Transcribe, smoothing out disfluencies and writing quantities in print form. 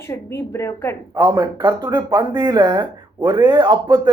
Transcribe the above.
Should be broken. ஆமென். கர்த்தருடைய பந்தியில ஒரே அப்பத்தை.